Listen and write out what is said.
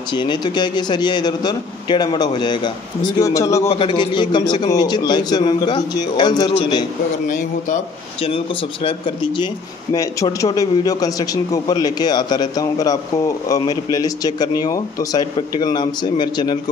चाहिए, नहीं तो क्या है कि सरिया इधर उधर टेढ़ा मेढ़ा हो जाएगा। वीडियो अच्छा लगा पकड़ के लिए कम से कम नीचे 300 mm का दीजिए और एल जरूर दें। अगर नए हो तो आप चैनल को सब्सक्राइब कर दीजिए। मैं छोटे छोटे वीडियो कंस्ट्रक्शन के ऊपर लेके आता रहता हूं। अगर आपको मेरी प्लेलिस्ट चेक करनी हो तो साइट प्रैक्टिकल नाम से मेरे चैनल के।